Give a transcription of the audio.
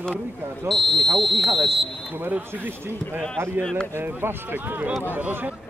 Trójka to Michał Michalec, numer 30 Ariel Waszczyk, numer 8.